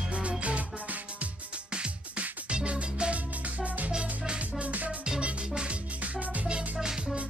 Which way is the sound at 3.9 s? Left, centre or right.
Right.